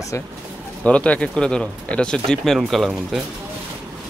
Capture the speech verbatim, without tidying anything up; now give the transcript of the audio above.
আছে। ধরো তো এক এক করে ধরো। এটা হচ্ছে deep maroon colour মধ্যে।